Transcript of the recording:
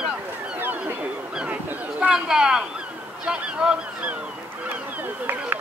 Stand down. Check front.